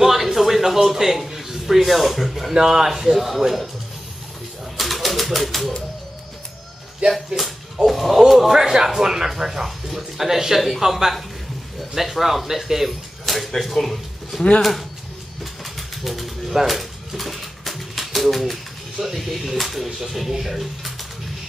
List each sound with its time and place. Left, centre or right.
0.0 s music: centre
2.1 s speech: centre
2.5 s speech: right; by 3.6 s centre
4.7 s a sound: centre
7.1 s speech: centre
8.5 s speech: centre
13.2 s a sound: centre
13.6 s speech: centre
15.6 s a sound: centre
19.5 s speech: centre